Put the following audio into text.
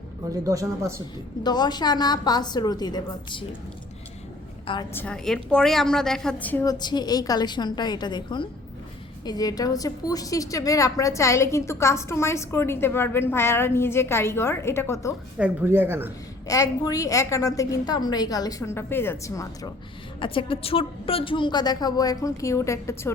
Only 10 আনা 5 রতি। 10 আনা 5 রতিতে পাচ্ছি। আচ্ছা, এরপরে আমরা দেখাচ্ছি হচ্ছে এই কালেকশনটা। এটা দেখুন, এই যে এটা হচ্ছে পুশ সিস্টেমের, আপনারা চাইলে কিন্তু কাস্টমাইজ করে নিতে পারবেন, ভাইয়ারা নিজে কারিগর। এটা কত? 1 ভরি 1 আনা। 1 ভরি 1 আনাতে কিন্তু আমরা এই কালেকশনটা পেয়ে যাচ্ছি মাত্র। আচ্ছা, একটা ছোট্ট ঝুমকা দেখাবো এখন, কিউট একটা ছোট্ট।